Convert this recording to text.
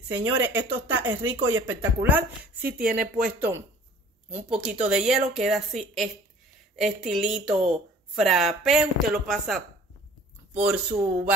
Señores, esto está rico y espectacular. Si tiene puesto un poquito de hielo, queda así estilito frappé. Usted lo pasa por su